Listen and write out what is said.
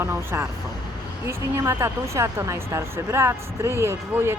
Szarfą. Jeśli nie ma tatusia, to najstarszy brat, stryjek, wujek.